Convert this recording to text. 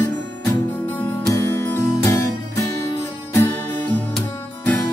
(no speech)